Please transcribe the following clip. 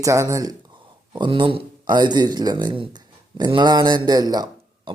Channel ഒന്നും ആയിത്തീരില്ല. നിങ്ങളാണ് എന്റെ എല്ലാം.